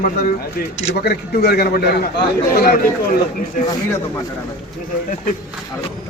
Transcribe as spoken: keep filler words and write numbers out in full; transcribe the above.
కనబడతారు, ఇటు పక్కన కిట్టు గారు కనబడ్డారు. మీడియాతో మాట్లాడాను.